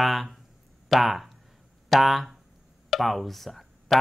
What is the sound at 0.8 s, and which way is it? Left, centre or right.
Speech, centre.